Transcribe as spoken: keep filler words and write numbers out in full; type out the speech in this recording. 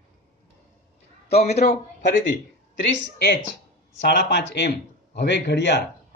તો મિત્રો, ફરીથી ત્રીસ એચ સાડા પાંચ એમ. હવે ઘડિયાળ.